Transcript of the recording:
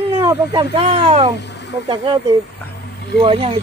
Nah, pok tangkau. Pok tangkau te duanya.